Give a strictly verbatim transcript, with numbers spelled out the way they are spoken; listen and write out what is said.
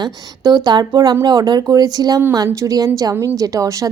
তো তারপর আমরা অর্ডার করেছিলাম মাঞ্চুরিয়ান চাউমিন, যেটা অসাধারণ।